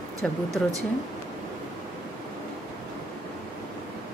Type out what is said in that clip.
ચબૂતરો છે.